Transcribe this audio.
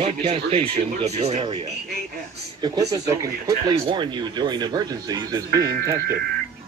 Broadcast stations of your area. Equipment that can quickly warn you during emergencies is being tested.